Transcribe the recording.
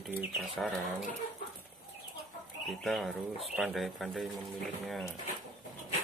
Di pasaran kita harus pandai-pandai memilihnya.